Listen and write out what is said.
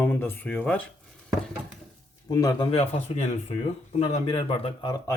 Da suyu var. Bunlardan veya fasulyenin suyu. Bunlardan birer bardak.